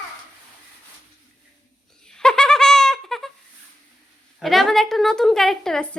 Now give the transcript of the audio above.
এটা আমাদের একটা নতুন ক্যারেক্টার আসছে।